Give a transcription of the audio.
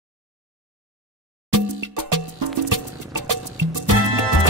(no speech)